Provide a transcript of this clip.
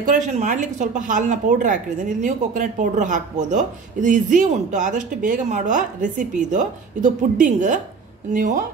Decoration ಮಾಡಲಿಕ್ಕೆ ಸ್ವಲ್ಪ ಹಾಲಿನ ಪೌಡ್ರ್ ಹಾಕಿದ್ದೇನೆ. ಇಲ್ಲಿ ನೀವು ಕೊಕೊನಟ್ ಪೌಡ್ರು ಹಾಕ್ಬೋದು. ಇದು ಈಸಿ ಉಂಟು, ಆದಷ್ಟು ಬೇಗ ಮಾಡುವ ರೆಸಿಪಿ ಇದು. ಇದು ಪುಡ್ಡಿಂಗ್. ನೀವು.